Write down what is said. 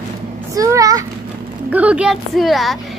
Sura, go get Sura.